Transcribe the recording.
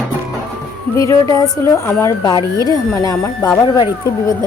ভিডিওটা ছিল আমার বাড়ির, মানে আমার বাবার বাড়িতে।